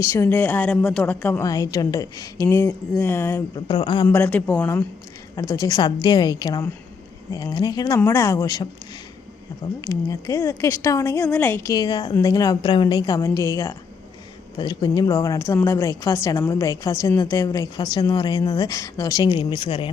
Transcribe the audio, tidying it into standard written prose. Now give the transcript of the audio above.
വിഷുവിന്റെ ആരംഭം തുടക്കമായിട്ടുണ്ട്. ഇനി അമ്പലത്തിൽ പോകണം, അടുത്ത ഉച്ചയ്ക്ക് സദ്യ കഴിക്കണം. അങ്ങനെയൊക്കെയാണ് നമ്മുടെ ആഘോഷം. അപ്പം നിങ്ങൾക്ക് ഇതൊക്കെ ഇഷ്ടമാണെങ്കിൽ ഒന്ന് ലൈക്ക് ചെയ്യുക, എന്തെങ്കിലും അഭിപ്രായം ഉണ്ടെങ്കിൽ കമൻറ്റ് ചെയ്യുക. അപ്പോൾ ഇതൊരു കുഞ്ഞു ബ്ലോഗാണ്. അടുത്ത നമ്മുടെ ബ്രേക്ക്ഫാസ്റ്റാണ്. നമ്മൾ ബ്രേക്ക്ഫാസ്റ്റ്, ഇന്നത്തെ ബ്രേക്ക്ഫാസ്റ്റ് എന്ന് പറയുന്നത് ദോശയും ഗ്രീൻ പീസ് കറിയാണ്.